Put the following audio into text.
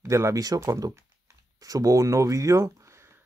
del aviso cuando subo un nuevo vídeo.